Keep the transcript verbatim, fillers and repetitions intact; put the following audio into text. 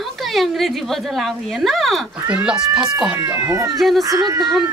कहीं अंग्रेजी बजल आबैया ना। ते लस फस कहलियै। हां। ये न सुनो, हम।